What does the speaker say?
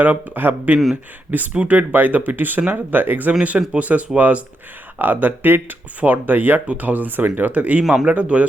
Have been disputed by the petitioner. The examination process was the TET for the year 2017. অর্থাৎ এই মামলাটা দু হাজার